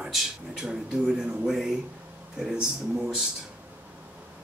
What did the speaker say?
And I try to do it in a way that is the most